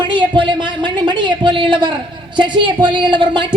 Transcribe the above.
മണിയെ പോലെയുള്ളവർ, ശശിയെ പോലെയുള്ളവർ മാറ്റി.